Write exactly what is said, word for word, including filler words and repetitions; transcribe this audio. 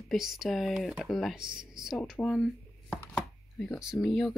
Bisto less salt one. We got some yogurt.